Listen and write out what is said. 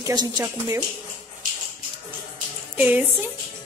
Que a gente já comeu. Esse.